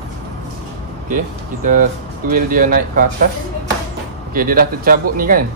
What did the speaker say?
Okey, kita twirl dia naik ke atas. Okey, dia dah tercabut ni kan.